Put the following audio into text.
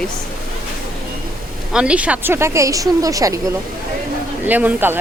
Only 700 টাকা এই সুন্দর শাড়িগুলো, লেমন কালার।